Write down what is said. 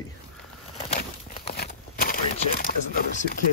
Reach it. There's another suitcase.